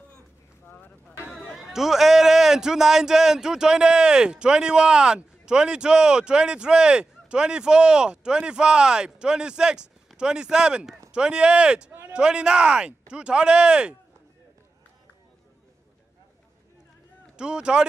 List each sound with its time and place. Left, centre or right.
0.7 s vehicle: left
1.3 s a man's voice: centre
17.4 s a man's voice: centre